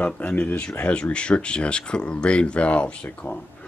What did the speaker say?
Up, and it has restrictions, it has vein valves, they call them.